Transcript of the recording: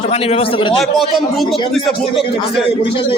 পানির ব্যবস্থা করে দেন। প্রথম ভুল তথ্য দিছে, ভুল তথ্য দিছে।